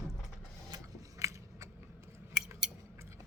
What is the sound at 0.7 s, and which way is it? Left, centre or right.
Biting, right.